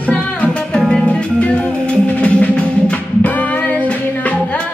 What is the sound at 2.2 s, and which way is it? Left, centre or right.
Music, left.